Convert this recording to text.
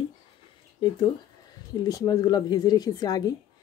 এই তো ইলিশ মাছগুলো ভেজে রেখেছি আগে।